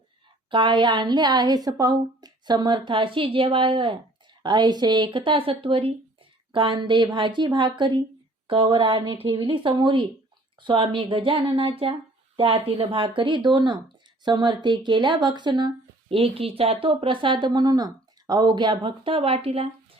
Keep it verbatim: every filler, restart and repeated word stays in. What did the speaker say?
काय आणले आहेस पाहू, समर्थाशी जेवाय. ऐसे एकता सत्वरी कांदे भाजी भाकरी कवराने ठेविली समोरी. स्वामी गजाननाच्या त्यातील भाकरी दोन समर्थे केल्या भक्षण. एकीचा तो प्रसाद म्हणून अवघ्या भक्ता वाटीला.